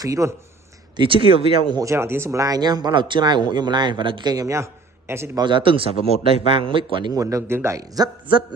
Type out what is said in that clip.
Phí luôn. Thì trước khi vào video ủng hộ cho bạn Tiến một like nhá, bác nào chưa like ủng hộ cho một like và đăng ký kênh em nhá. Em sẽ báo giá từng sản phẩm một. Đây, vang mic quản lý nguồn nâng tiếng đẩy rất rất.